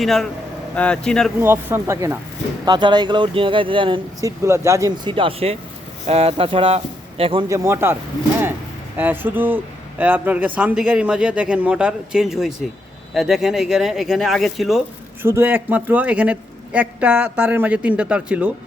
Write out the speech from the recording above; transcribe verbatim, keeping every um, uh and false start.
চিনার চিনার কোনো অপশান থাকে না। তাছাড়া এগুলো অরিজিনাল গাড়িতে জানেন সিটগুলো জাজিম সিট আসে। তাছাড়া এখন যে মোটর, হ্যাঁ, শুধু আপনার সান্দি গাড়ির মাঝে দেখেন মোটর চেঞ্জ হয়েছে। দেখেন এখানে এখানে আগে ছিল শুধু একমাত্র এখানে একটা তারের মাঝে তিনটা তার ছিল।